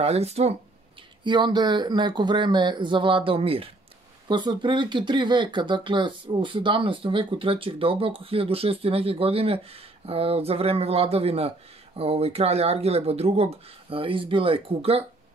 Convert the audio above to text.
Kraljevstvo i onda je neko vreme zavladao mir. Posle otprilike 3 veka, dakle u 17. veku trećeg doba, oko 1600 i neke godine, za vreme vladavina kralja Argileba II, izbila je kuga.